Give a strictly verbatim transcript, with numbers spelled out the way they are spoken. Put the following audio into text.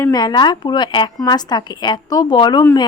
মেলা পুরো এক মাস থাকে, এত বড়।